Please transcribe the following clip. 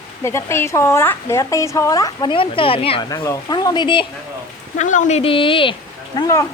เดี๋ยวจะตีโชว์ละ เดี๋ยวจะตีโชว์ละ วันนี้วันเกิดเนี่ย นั่งลง นั่งลงดี นั่งลง ๆ นั่งลงดีๆ นั่งลง